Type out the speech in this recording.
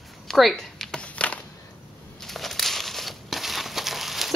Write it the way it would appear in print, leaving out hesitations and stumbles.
Great.